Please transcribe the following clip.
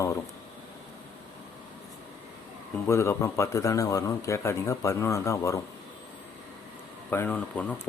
வரும். 9க்கு அப்புறம் 10 தானே வரணும் கேட்காதீங்க, 11 தான் வரும். 11 போடணும்.